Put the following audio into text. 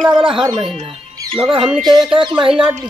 वाला हर महीना, मगर हमनी के एक एक महीना।